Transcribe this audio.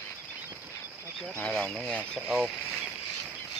Hai đồng nữa nha, sắt ô.